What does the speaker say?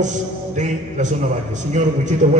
De la zona Valle. Señor Wichito.